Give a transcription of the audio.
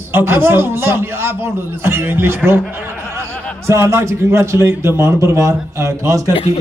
Okay, I want to learn. I want to listen to your English, bro. So I'd like to congratulate the Mann Parivar, خاص کر کے۔